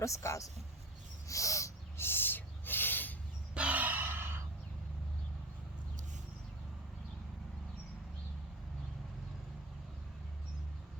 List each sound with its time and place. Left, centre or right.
0.0 s a man's voice: left
1.3 s owl: left
2.0 s a sound: left
3.5 s gasp: centre